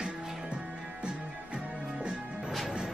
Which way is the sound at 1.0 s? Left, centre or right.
Right.